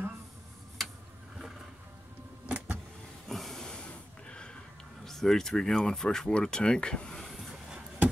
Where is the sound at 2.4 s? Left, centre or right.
Right.